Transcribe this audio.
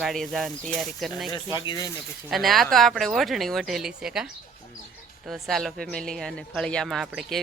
વાડીએ જવાની તૈયારી કરી નાખી. વાગી જાય ને પછી. અને આ તો આપણે ઓઢણી ઓઢેલી છે કા. તો ચાલો ફેમિલી, અને ફળિયામાં આપણે કેવી.